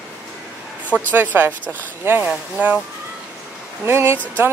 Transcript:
Voor 2,50. Ja, ja. Nou, nu niet, dan.